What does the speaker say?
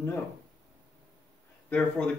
No. Therefore, the